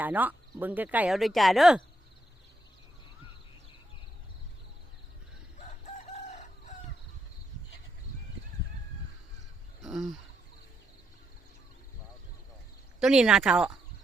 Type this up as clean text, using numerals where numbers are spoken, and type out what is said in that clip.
เนาะเบิ่งใกล้ๆเอาเด้อจ้าเด้อ ตัวนี้นาเฒ่า